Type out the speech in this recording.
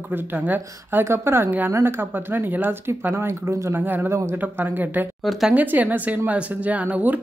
கொடுத்துட்டாங்க. அதுக்கப்புறம் அங்கே அண்ணனை காப்பாற்றினா நீங்கள் எல்லாத்துட்டையும் பணம் வாங்கி கொடுன்னு சொன்னாங்க. அதனால தான் உங்ககிட்ட பணம் கேட்டேன். ஒரு தங்கச்சி என்ன செய்யணுமோ அதை செஞ்சேன். ஆனால் ஊர்